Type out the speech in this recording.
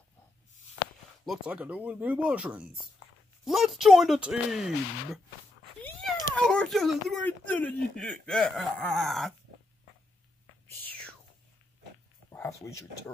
Looks like I know new mushrooms. Let's join the team! Yeah! Perhaps we should turn.